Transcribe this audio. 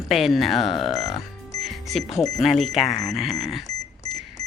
เป็น16 นาฬิกานะคะ